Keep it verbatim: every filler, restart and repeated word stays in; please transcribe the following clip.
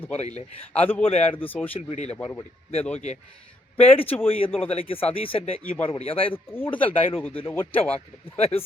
പറയില്ലേ, അതുപോലെയായിരുന്നു സോഷ്യൽ മീഡിയയിലെ മറുപടി. ഇതേ നോക്കിയേ, പേടിച്ചു പോയി എന്നുള്ള നിലയ്ക്ക് സതീശന്റെ ഈ മറുപടി. അതായത് കൂടുതൽ ഡയലോഗൊന്നുമില്ല, ഒറ്റ വാക്കിന്. അതായത്.